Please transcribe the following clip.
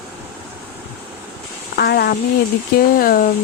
আর আমি এদিকে।